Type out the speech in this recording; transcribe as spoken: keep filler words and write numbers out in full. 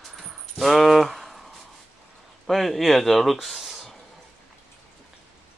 Uh, but yeah, the looks.